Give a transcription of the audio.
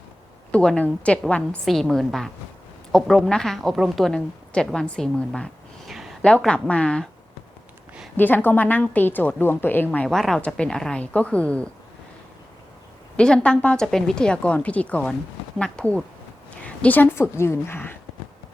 ตัวหนึ่ง7 วัน40,000 บาท อบรมนะคะ อบรมตัวหนึ่ง7 วัน40,000 บาท แล้วกลับมา ดิฉันก็มานั่งตีโจทย์ดวงตัวเองใหม่ว่าเราจะเป็นอะไรก็คือ ดิฉันตั้งเป้าจะเป็นวิทยากรพิธีกรนักพูด ดิฉันฝึกยืนค่ะ